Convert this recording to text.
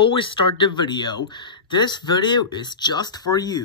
Before we start the video, this video is just for you.